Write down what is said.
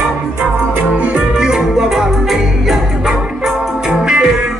You a warrior.